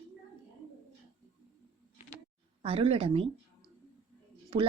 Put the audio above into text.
அருளுடைமை.